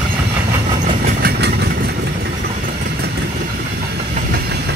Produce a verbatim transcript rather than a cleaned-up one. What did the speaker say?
(no speech)